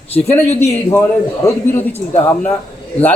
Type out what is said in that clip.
সেখানে যদি এই ধরনের ভারত বিরোধী চিন্তাভাবনা।